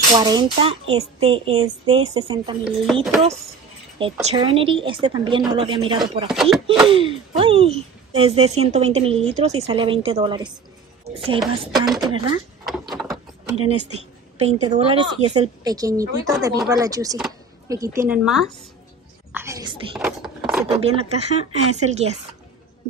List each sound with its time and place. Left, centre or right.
0.1 s a woman's voice: centre
2.9 s speech: centre
4.0 s a woman's voice: centre
6.2 s speech: centre
6.9 s speech: centre
11.6 s a woman's voice: centre
20.0 s a sound: centre
20.7 s speech: centre